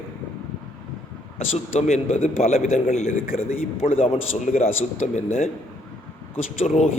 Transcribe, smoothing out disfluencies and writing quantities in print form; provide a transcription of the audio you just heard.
அசுத்தம் என்பது பல விதங்களில் இருக்கிறது. இப்பொழுது அவன் சொல்லுகிற அசுத்தம் என்ன? குஷ்டரோகி.